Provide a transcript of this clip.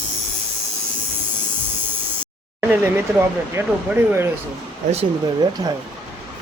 Finally મિત્રો, આપણે tattoo પડી વળ્યો છે. હર્ષિલભાઈ બેઠા છે.